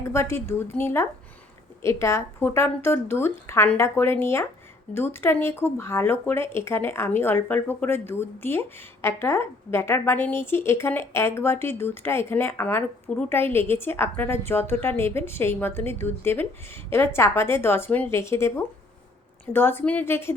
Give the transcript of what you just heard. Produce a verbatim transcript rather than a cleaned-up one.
এক বাটি দুধ নিলাম, এটা ফুটন্ত দুধ ঠান্ডা করে নিয়ে দুধটা নিয়ে খুব ভালো করে এখানে আমি অল্প অল্প করে দুধ দিয়ে একটা ব্যাটার বানিয়ে নিয়েছি। এখানে এক বাটি দুধটা এখানে আমার পুরোটাই লেগেছে, আপনারা যতটা নেবেন সেই মতনই দুধ দেবেন। এবার চাপা দিয়ে দশ মিনিট রেখে দেবো। দশ মিনিট রেখে।